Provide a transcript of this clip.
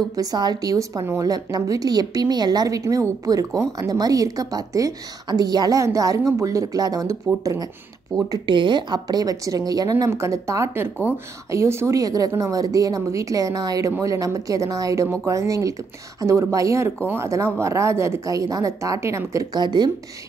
உப்பு salt use பண்ணுவோம்ல, நம்ம வீட்டில் எப்பயுமே எல்லார் வீட்லையுமே உப்பு இருக்கும். அந்த மாதிரி இருக்க பார்த்து அந்த இலை வந்து அருகம்புல் இருக்குல்ல, அதை வந்து போட்டுருங்க. போட்டுட்டு அப்படியே வச்சுருங்க. ஏன்னா நமக்கு அந்த தாட் இருக்கும், ஐயோ சூரிய கிரகணம் வருதே, நம்ம வீட்டில் எதனா ஆகிடுமோ, இல்லை நமக்கு எதனா ஆகிடுமோ, குழந்தைங்களுக்கு அந்த ஒரு பயம் இருக்கும். அதெல்லாம் வராது. அதுக்காக தான் அந்த தாட்டே நமக்கு இருக்காது.